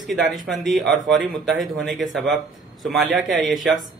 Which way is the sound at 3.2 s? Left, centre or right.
Right.